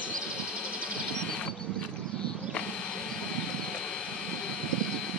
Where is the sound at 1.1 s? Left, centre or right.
Centre.